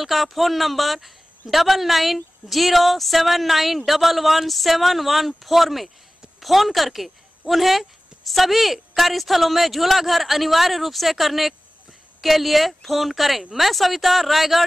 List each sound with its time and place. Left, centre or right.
0.0 s a woman's voice: centre